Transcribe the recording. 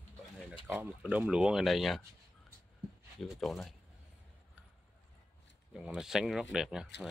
Chỗ này là có một cái đốm lũa ngay đây nha, dưới cái chỗ này, nhưng mà nó sáng rất đẹp nha.